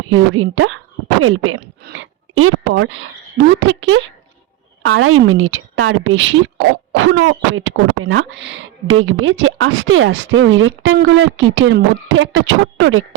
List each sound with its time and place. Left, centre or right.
0.1 s a woman's voice: right